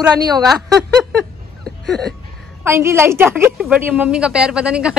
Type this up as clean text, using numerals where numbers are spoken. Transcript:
पूरा नहीं होगा। फाइनली लाइट आ गई। बड़ी मम्मी का पैर पता नहीं कहाँ।